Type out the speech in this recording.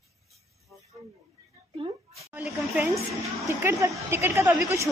वालेकुम friends, ticket का तो अभी कुछ।